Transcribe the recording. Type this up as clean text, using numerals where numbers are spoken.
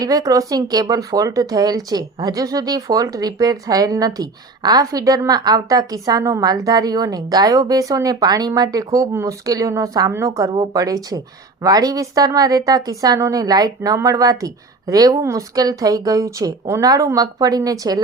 Railway crossing cable fault થયેલ છે, હજુ સુધી ફોલ્ટ રિપેર થયેલ નથી. આ ફીડરમાં આવતા કિસાનો, માલધારીઓને ગાયો ભેંસોને પાણી માટે ખૂબ મુશ્કેલીઓનો સામનો કરવો પડે છે. વાડી વિસ્તારમાં રહેતા કિસાનોને લાઇટ ન મળવાથી રહેવું મુશ્કેલ થઈ ગયું છે. ઉનાળુ મગફળીને છેલ્લા